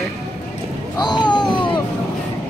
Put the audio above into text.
Oh!